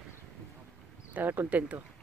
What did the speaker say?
Estaba contento.